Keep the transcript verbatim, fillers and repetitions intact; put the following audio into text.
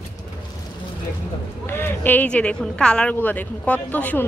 এই যে দেখুন কালারগুলো দেখুন কত সুন্দর।